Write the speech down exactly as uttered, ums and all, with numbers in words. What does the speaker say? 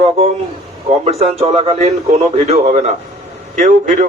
রকম কম্পিটিশন চলাকালীন কোনো ভিডিও হবে না, কেউ ভিডিও।